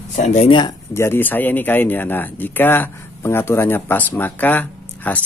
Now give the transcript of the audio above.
Seandainya jari saya ini kain ya. Nah, jika pengaturannya pas, maka hasil.